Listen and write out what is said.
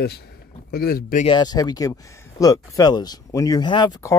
Look at this big ass heavy cable. Look, fellas, when you have car